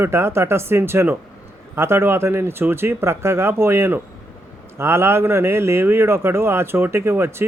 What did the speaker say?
తటస్థించెను. అతడు అతనిని చూచి ప్రక్కగా పోయెను. అలాగుననే లేవీయుడొకడు ఆ చోటికి వచ్చి.